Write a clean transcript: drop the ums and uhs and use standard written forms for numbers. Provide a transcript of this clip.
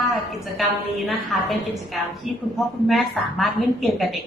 กิจกรรมนี้นะคะ เป็นกิจกรรมที่คุณพ่อคุณแม่สามารถเล่นเกมกับเด็ก